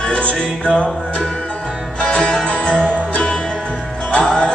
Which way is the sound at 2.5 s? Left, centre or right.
Left.